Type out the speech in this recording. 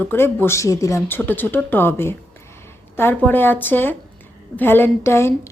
করে বসিয়ে দিলাম ছোট ছোট টবে। তারপরে আছে ভ্যালেন্টাইন।